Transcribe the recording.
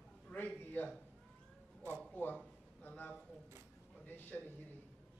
Ring yi a wakoa Nana Ako ɔde hyɛ ne yere yi.